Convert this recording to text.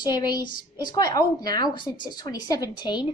Series. It's quite old now since it's 2017.